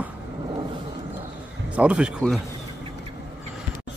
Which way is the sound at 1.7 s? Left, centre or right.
Centre.